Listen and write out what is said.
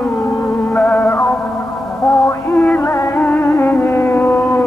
أصب إليهن.